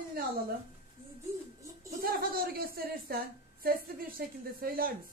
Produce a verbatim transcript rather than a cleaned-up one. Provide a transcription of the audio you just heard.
Alalım. Bu tarafa doğru gösterirsen sesli bir şekilde söyler misin?